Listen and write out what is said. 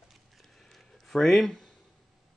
Frame.